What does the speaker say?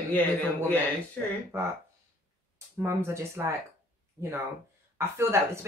With a woman. Yeah, it's true. But mums are just like, you know, I feel that.